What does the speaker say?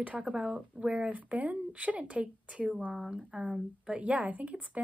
Talk about where I've been shouldn't take too long, but yeah, I think it's been